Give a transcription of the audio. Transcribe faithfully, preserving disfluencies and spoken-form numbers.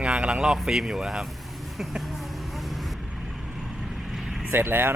งานกำลังลอกฟิล์มอยู่นะครับ เสร็จแล้ว